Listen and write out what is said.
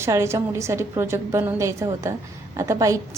शाळेच्या मुलीसाठी प्रोजेक्ट बनवून द्यायचा होता. आता बाई.